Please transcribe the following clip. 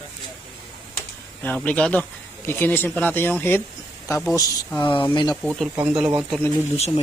Ayan, aplikado. Kikinisin pa natin yung head. Tapos may naputol pang dalawang tornilyo dun sa may